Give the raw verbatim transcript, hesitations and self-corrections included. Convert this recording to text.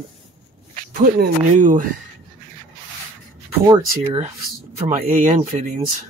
Putting in new ports here for my A N fittings.